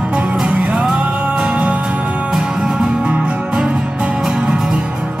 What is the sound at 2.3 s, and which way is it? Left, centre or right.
Music, centre.